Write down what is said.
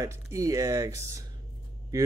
EX.